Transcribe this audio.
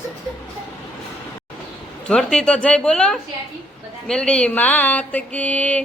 જોરથી તો જય બોલો. મેલડી માત કી.